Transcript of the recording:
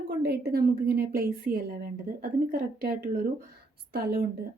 കൊണ്ടുപോയിട്ട് നമുക്കിങ്ങനെ പ്ലേസ് ചെയ്യല്ല വേണ്ടത്. അതിന് കറക്റ്റായിട്ടുള്ളൊരു സ്ഥലമുണ്ട്.